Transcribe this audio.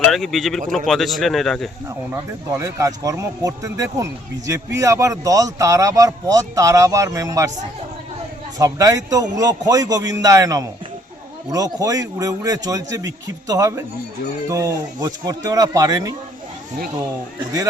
ওনারা কি বিজেপির কোনো পদে ছিলেন এর আগে? না, ওনাদের দলের কাজকর্ম করতেন। দেখুন, বিজেপি আবার দল, তার আবার পদ, তার আবার মেম্বারশিপ, সবটাই তো উড়োখই গোবিন্দায় নম। উড়োখই উড়ে উড়ে চলছে বিক্ষিপ্তভাবে, তো গোছ করতে ওরা পারেনি। তো ওদের।